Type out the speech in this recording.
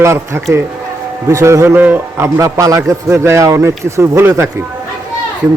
বলার থাকে। বিষয় হলো, আমরা পালা ক্ষেত্রে যায় অনেক কিছু বলে থাকি, কিন্তু।